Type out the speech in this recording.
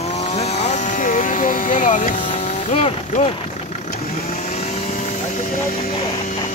Sen az bir şey öne doğru gel abi. Dur, dur. Aytekin abi.